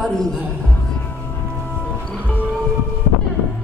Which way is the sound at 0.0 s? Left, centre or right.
Centre.